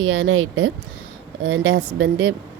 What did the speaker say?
ചെയ്യാനായിട്ട് എന്റെ ഹസ്ബൻഡ്.